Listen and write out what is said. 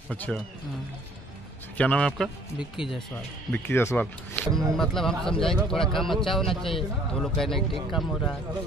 अच्छा, क्या नाम है आपका? विक्की जायसवाल। विक्की जायसवाल। मतलब हम समझाए कि थोड़ा काम अच्छा होना चाहिए, तो लोग कहने ठीक काम हो रहा है।